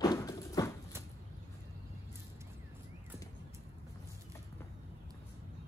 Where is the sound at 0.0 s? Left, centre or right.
Centre.